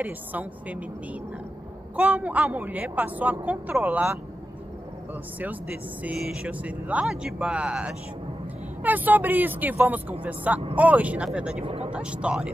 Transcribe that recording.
Ereção feminina. Como a mulher passou a controlar os seus desejos lá de baixo. É sobre isso que vamos conversar hoje. Na verdade, eu vou contar a história.